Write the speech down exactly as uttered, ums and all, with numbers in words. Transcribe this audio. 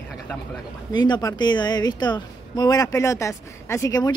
Acá estamos con la copa. Lindo partido, he visto muy buenas pelotas. Así que muchas